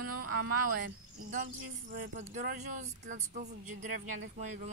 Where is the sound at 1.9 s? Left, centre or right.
Right.